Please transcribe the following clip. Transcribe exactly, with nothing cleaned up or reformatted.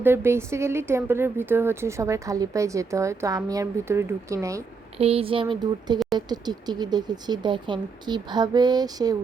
ওদের বেসিক্যালি টেম্পলের ভিতরে হচ্ছে সবাই খালি পায়ে যেতে হয়, তো আমি আর ভিতরে ঢুকি নাই। এই যে আমি দূর থেকে একটা টিকটিকি দেখেছি, দেখেন কিভাবে সে।